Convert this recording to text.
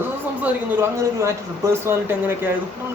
സംസാരിക്കുന്ന ഒരു അങ്ങനെ ഒരു ആറ്റിറ്റ്യൂഡ്, പേഴ്സണാലിറ്റി അങ്ങനെയൊക്കെ ആയതുകൊണ്ടാണ്.